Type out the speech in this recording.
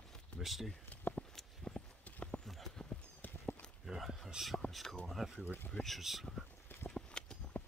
Misty. Yeah, that's cool. I'm happy with the pictures.